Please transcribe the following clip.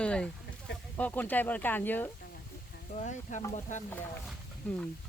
ย เพราะคนใช้บริการเยอะ โอ้ยทำบ่ทันแล้ว อืม